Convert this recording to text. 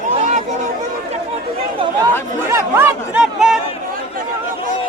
জিন্দাবাদ, জিন্দাবাদ।